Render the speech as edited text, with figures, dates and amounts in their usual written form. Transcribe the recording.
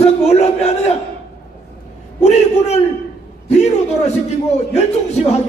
뭘 의미하느냐? 우리 군을 뒤로 돌아시키고 열중시하기.